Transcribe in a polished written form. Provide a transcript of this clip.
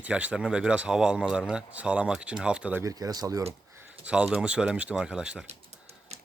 İhtiyaçlarını ve biraz hava almalarını sağlamak için haftada bir kere salıyorum. Saldığımı söylemiştim arkadaşlar.